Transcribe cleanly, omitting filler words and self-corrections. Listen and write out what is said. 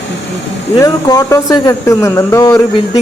ഇവിടെ ക്വാർട്ടേഴ്സ് കെട്ടുന്നുണ്ട്, എന്തോ ഒരു ബിൽഡിംഗ്.